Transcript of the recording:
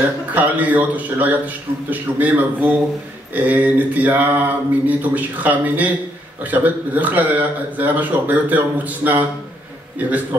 היה קל להיות או שלא היה תשלומים עבור נטייה מינית או משיכה מינית. עכשיו, בדרך כלל זה היה משהו הרבה יותר מוצנע. איריס כבר.